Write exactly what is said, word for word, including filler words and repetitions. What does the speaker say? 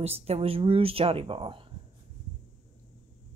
That was Rouge Jolly Ball.